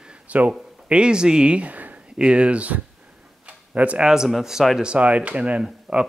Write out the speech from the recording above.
So AZ is, that's azimuth side to side, and then up.